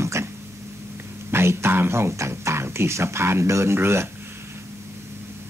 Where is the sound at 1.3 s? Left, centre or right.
Right.